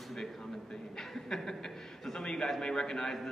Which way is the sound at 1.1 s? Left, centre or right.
Centre.